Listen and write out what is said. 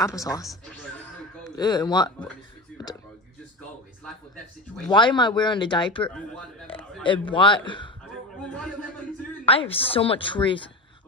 Applesauce. Ew, and what? Why am I wearing a diaper? And why? I have so much reason.